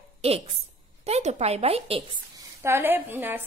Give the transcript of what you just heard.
X, তাই তো? Pi by x. তাহলে।